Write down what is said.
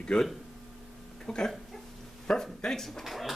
You good? Okay. Perfect, thanks.